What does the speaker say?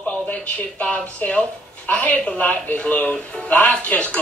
All that shit by himself. I had to lighten his load. Life just.